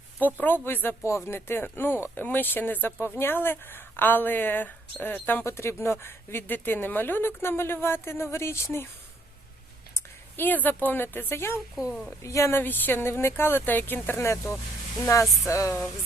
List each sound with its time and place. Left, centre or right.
0.3 s speech: left
1.0 s speech: left
5.5 s speech: left
9.9 s a woman's voice: left
11.7 s a woman's voice: centre
12.2 s a sound: left
12.5 s speech: left
15.0 s a sound: left